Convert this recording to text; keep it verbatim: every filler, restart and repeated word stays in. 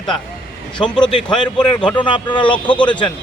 সম্প্রতি খয়েরপুরের ঘটনা আপনারা লক্ষ্য করেছেন।